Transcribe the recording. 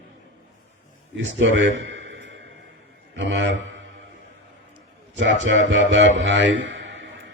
স্তরের আমার চাচা, দাদা, ভাই।